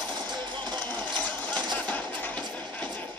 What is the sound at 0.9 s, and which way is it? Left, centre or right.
Sewing machine, centre.